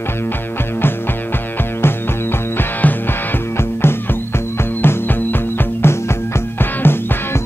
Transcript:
(no speech)